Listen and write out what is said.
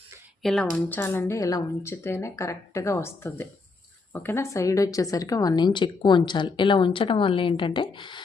ఇలా ఉంచాలండి. ఇలా ఉంచితేనే కరెక్ట్గా వస్తుంది. ఓకేనా? సైడ్ వచ్చేసరికి 1 ఇంచ్ ఎక్కువ ఉంచాలి. ఇలా ఉంచడం వల్ల ఏంటంటే